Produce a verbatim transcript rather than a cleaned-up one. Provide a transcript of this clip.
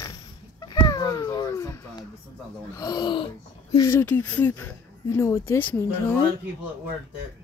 My brother's alright sometimes, but sometimes I want to punch him in the face. He's a deep sleep. You know what this means, huh? There's a lot of people at work that.